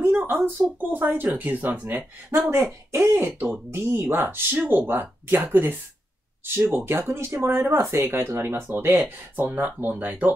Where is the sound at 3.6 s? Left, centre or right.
Right.